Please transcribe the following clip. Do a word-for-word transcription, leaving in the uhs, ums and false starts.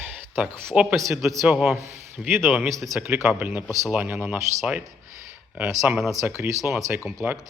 Так, в описі до цього відео міститься клікабельне посилання на наш сайт, е, саме на це крісло, на цей комплект.